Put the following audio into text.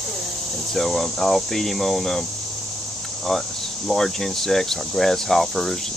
And so I'll feed him on large insects like grasshoppers.